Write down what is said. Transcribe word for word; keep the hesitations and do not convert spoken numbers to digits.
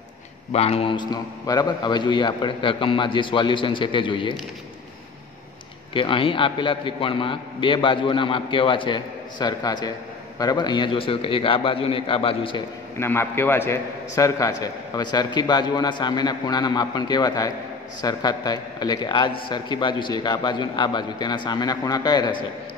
બાણું અંશનો, બરાબર. હવે જોઈએ આપણે રકમમાં જે સોલ્યુશન છે તે જોઈએ કે અહીં આપેલા ત્રિકોણમાં બે બાજુઓના માપ કેવા છે? સરખા છે, બરાબર. અહીંયા જોશો કે એક આ બાજુ ને એક આ બાજુ છે, એના માપ કેવા છે? સરખા છે. હવે સરખી બાજુઓના સામેના ખૂણાના માપ પણ કેવા થાય? સરખા જ થાય. એટલે કે આ જ સરખી બાજુ છે, એક આ બાજુ ને આ બાજુ, તેના સામેના ખૂણા કયા થશે?